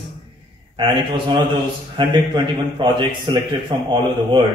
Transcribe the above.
And it was one of those 121 projects selected from all over the world.